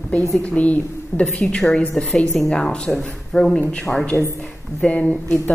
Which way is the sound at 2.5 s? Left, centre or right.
Centre.